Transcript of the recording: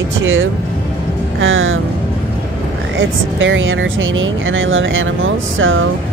YouTube. It's very entertaining and I love animals, so.